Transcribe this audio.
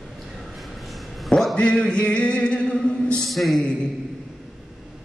What do you see?